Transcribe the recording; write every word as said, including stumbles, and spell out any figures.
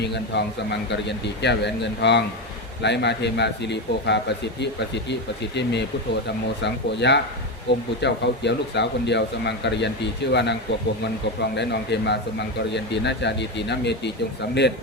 มีเงินทองสมังกรยันติแก้วแหวนเงินทอง ไหลมาเทมาสิริโภคาประสิทธิประสิทธิประสิทธิเมพุทโธธรรมโมสังโฆยะอมปู่เจ้าเขาเขียวลูกสาวคนเดียวสมังกรยันติชื่อว่านางกวกกวกเงินกวกทองและนองเทมาสมังกรยันตินาชาลีตินะเมติจงสำเร็จ